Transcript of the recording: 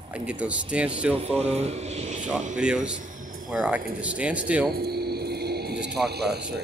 I can get those standstill photos, shot videos where I can just stand still and just talk about a certain.